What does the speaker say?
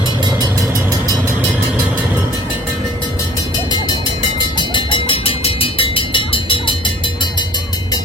(no speech)